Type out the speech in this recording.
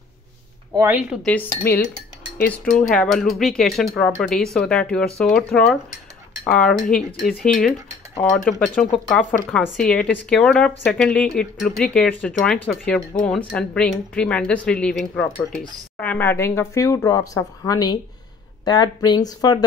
Oil to this milk is to have a lubrication property so that your sore throat is healed, और जो बच्चों को कफ और खांसी है, it is cured up. Secondly, it lubricates the joints of your bones and bring tremendous relieving properties. I am adding a few drops of honey that brings further.